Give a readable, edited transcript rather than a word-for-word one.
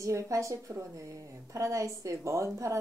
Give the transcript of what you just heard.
90의 80%는 파라다이스, 먼.